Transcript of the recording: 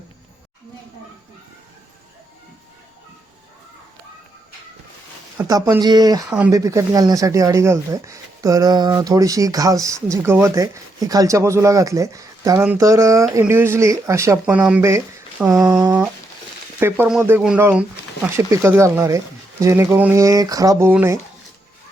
आता आपण जे आंबे पिकत घालण्यासाठी आडी घालतो आहे, तर थोडीशी घास जे गवत आहे हे खालच्या बाजूला घातले. त्यानंतर इंडिव्हिज्युअली असे आपण आंबे पेपरमध्ये गुंडाळून असे पिकत घालणार आहे, जेणेकरून हे खराब होऊ नये.